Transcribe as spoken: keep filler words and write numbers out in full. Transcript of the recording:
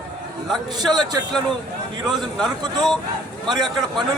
లక్షల చెట్లను ఈరోజు నరుకుతూ మరి అక్కడ పనులు.